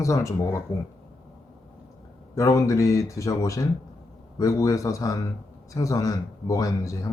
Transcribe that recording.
생선을 좀 먹어봤고, 여러분들이 드셔보신 외국에서 산 생선은 뭐가 있는지.